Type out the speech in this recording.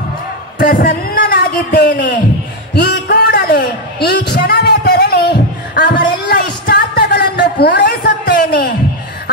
ಪ್ರಸನ್ನನಾಗಿದ್ದೇನೆ. ಈ ಕೂಡಲೇ ಈ ಕ್ಷಣವೇ ತೆರಳಿ ಅವರೆಲ್ಲ ಇಷ್ಟಾರ್ಥಗಳನ್ನು ಪೂರೈಸುತ್ತೇನೆ.